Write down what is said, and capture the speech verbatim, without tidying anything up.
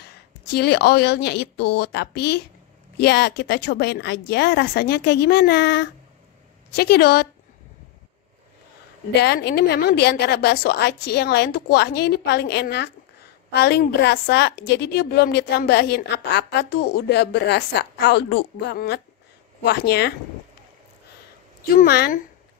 chili oilnya itu. Tapi ya kita cobain aja rasanya kayak gimana. Cekidot. Dan ini memang di antara bakso aci yang lain tuh kuahnya ini paling enak, paling berasa. Jadi dia belum ditambahin apa-apa tuh udah berasa kaldu banget kuahnya. Cuman